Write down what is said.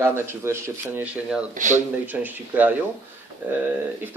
Czy wreszcie przeniesienia do innej części kraju. I